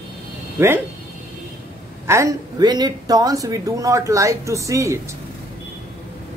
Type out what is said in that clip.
When it turns, we do not like to see it.